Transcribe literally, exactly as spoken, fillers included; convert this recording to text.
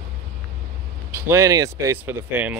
Plenty of space for the family.